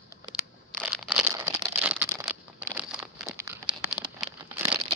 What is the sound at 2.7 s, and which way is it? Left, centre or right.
Crumpling, centre.